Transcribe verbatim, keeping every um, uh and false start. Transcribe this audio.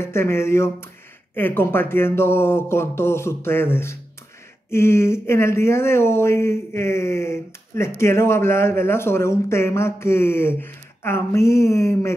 Este medio, eh, compartiendo con todos ustedes. Y en el día de hoy eh, les quiero hablar, ¿verdad?, sobre un tema que a mí me